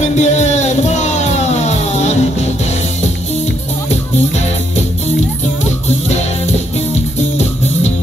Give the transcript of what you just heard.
India, come on.